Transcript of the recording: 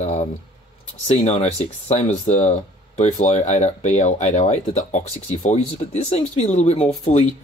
C906, same as the Bouffalo BL808 that the Ox64 uses, but this seems to be a little bit more fully